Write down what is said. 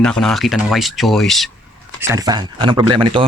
Na ako nakakita ng Wise Choice stand fan. Anong problema nito?